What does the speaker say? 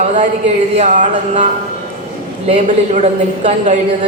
അവതാരിക എഴുതിയ ആളെന്ന ലേബലിലൂടെ നിൽക്കാൻ കഴിഞ്ഞത്.